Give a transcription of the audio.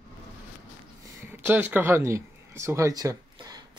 Cześć kochani, słuchajcie.